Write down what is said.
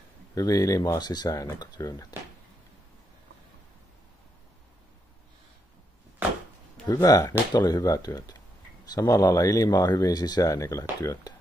Hyvin ilmaa sisään ennen kuin työnnät. Hyvä, nyt oli hyvä työntö. Samalla lailla ilmaa hyvin sisään ennen kuin lähdet työntää.